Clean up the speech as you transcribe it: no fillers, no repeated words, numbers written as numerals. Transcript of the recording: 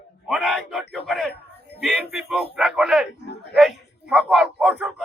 অনেক ধৈর্য করে বিএনপি বুক না করে এই সকল কৌশল।